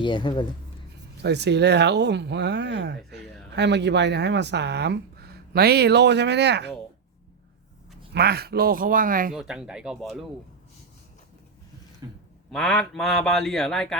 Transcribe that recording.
ให้ไปเลย ใส่สีเลยครับอุ้ม ใส่สี ให้มากี่ใบเนี่ยให้มาสามนี่โลใช่ไหมเนี่ย โล มาโลเขาว่าไง โลจังไดก็บอลูมาบาเลียรายการ